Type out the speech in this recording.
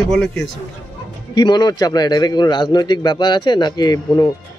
বলে কেস হয়েছে। কি মনে হচ্ছে আপনার, এটা কি কোনো রাজনৈতিক ব্যাপার আছে নাকি কোনো?